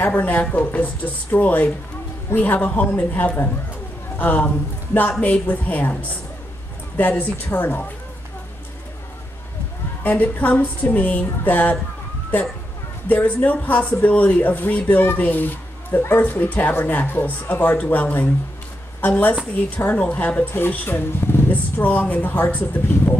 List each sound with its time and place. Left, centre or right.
0.0 s speech: left
10.0 s speech: left
13.1 s a woman's voice: left